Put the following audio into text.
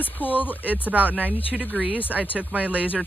This pool, it's about 92 degrees. I took my laser